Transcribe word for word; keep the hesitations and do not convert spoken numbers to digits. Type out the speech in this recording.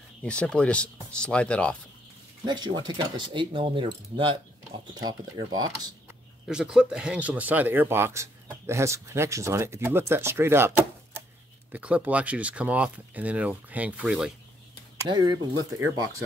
You simply just slide that off. Next, you want to take out this eight millimeter nut off the top of the airbox. There's a clip that hangs on the side of the airbox that has some connections on it. If you lift that straight up, the clip will actually just come off and then it'll hang freely. Now you're able to lift the airbox